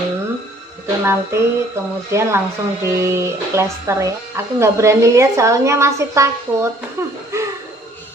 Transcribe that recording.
Itu nanti kemudian langsung di plester ya. Aku nggak berani lihat soalnya masih takut.